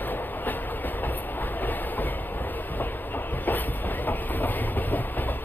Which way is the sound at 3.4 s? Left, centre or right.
Left.